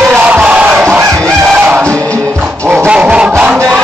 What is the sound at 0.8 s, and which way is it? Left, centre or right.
Fowl, right.